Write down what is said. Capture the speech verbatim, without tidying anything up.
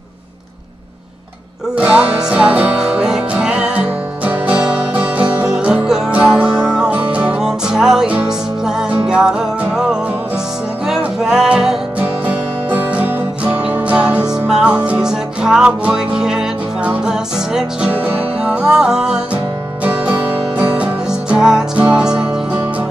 Robert's got a quick hand. Look around the room, he won't tell you his plan. Got a rolled cigarette hanging out his mouth. He's a cowboy kid, found a six-shooter gun in his dad's closet hidden.